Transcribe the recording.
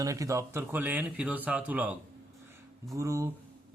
একটি দপ্তর খোলেন ফিরোজ শাহ তুঘলক। গুরু।